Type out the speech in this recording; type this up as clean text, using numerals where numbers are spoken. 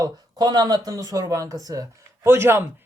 Konu anlatımlı soru bankası. Hocam.